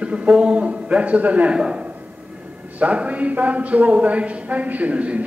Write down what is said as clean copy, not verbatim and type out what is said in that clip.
To perform better than ever. Sadly, he found two old age pensioners in